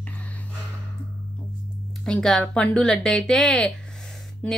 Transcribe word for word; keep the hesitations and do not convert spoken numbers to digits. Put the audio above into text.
ఇంకా పండు లడ్డు అయితే.